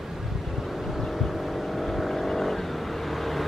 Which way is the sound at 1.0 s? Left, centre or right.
Centre.